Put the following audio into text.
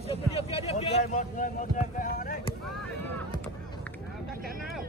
Một người, một người, một người kệ họ đấy. Chắc chắn nào.